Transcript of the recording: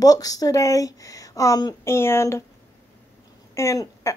Books today, and